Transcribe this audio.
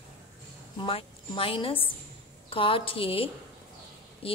Minus cot A.